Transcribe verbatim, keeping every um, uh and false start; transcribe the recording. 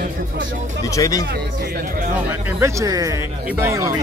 Dicevi? No, ma invece Ibrahimovic.